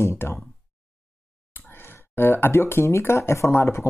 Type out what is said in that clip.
Então. A bioquímica é formada por